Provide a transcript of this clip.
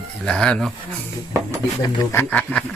Ilahan, no? Di ba lugi?